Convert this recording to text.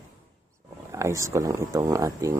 So, ayos ko lang itong ating